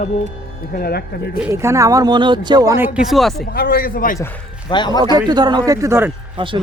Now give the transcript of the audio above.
এখানে আর একটা মিনিট। এখানে আমার মনে হচ্ছে অনেক কিছু আছে। ভার হয়ে গেছে ভাই। ভাই আমার ওকে একটু ধরেন, ওকে একটু ধরেন। আসলে।